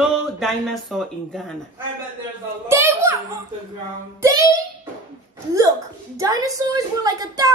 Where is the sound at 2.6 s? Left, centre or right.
Centre.